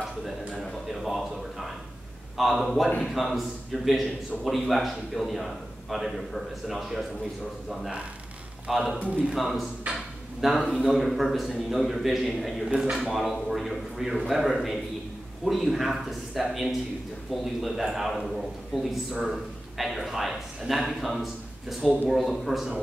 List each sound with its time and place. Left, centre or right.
0.8 s a sound: centre
2.3 s a man's voice: centre
8.6 s a man's voice: centre
10.7 s a man's voice: centre
12.6 s a man's voice: centre
12.9 s a man's voice: centre